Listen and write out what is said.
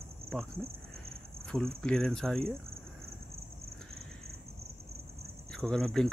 Park में full clearance आ रही है। इसको अगर मैं ब्लिंक।